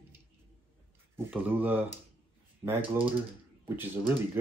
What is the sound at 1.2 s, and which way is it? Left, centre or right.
Speech, centre.